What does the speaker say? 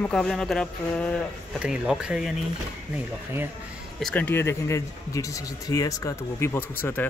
मुकाबले में अगर आप पता नहीं लॉक है या नहीं, नहीं लॉक नहीं है। इसका इंटीरियर देखेंगे GT 63S का तो वो भी बहुत खूबसूरत है।